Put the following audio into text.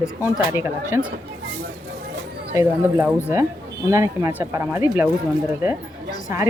Discount saree collections. So இது வந்து blouse, முந்தானைக்கு matchup ஆகிற மாதிரி ப்ளவுஸ் வந்துடுது. சாரி.